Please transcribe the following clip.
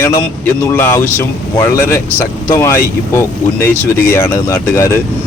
വേണം എന്നുള്ള ആവശ്യം വളരെ ശക്തമായി ഇപ്പോൾ ഉന്നയിച്ചു വരികയാണ് നാട്ടുകാർ.